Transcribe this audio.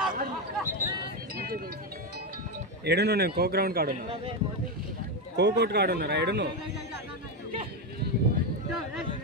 ఎడును నేను కో గ్రౌండ్ కాడున్నా, కోకోట్ కాడున్నారా ఎడును.